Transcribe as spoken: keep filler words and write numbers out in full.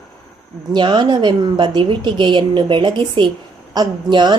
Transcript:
ಜ್ಞಾನವೆಂಬ ದಿವಿಟಿಗೆಯನ್ನು ಬೆಳಗಿಸಿ ಅಜ್ಞಾನ.